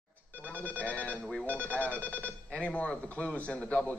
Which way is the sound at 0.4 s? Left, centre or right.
Left.